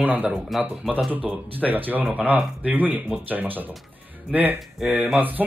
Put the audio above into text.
うなんだろうなと、またちょっと事態が違うのかなっていうふうに思っちゃいましたと。で、まあ、そ